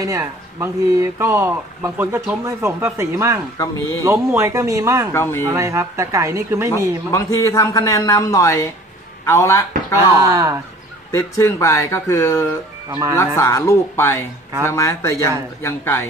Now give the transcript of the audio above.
เนี่ยบางทีก็บางคนก็ชมให้สมศักดิ์ศรีมั่ง ก็มี ล้มมวยก็มีมั่ง ก็มี อะไรครับ แต่ไก่นี่คือไม่มี บางทีทำคะแนนนำหน่อย เอาละก็ ติดชึ่งไปก็คือ ประมาณ รักษาลูกไป ครับ ใช่ไหมแต่อย่างไก่